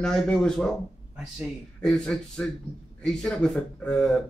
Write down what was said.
Nobu as well. I see. He's in it with a.